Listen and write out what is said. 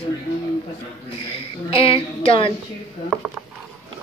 And done.